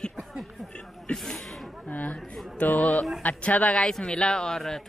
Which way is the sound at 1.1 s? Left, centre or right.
Left.